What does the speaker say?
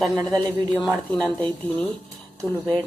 ಕನ್ನಡದಲ್ಲೇ ವಿಡಿಯೋ ಮಾಡ್ತೀನಿ ಅಂತ ಇದ್ದೀನಿ, ತುಳು ಬೇಡ.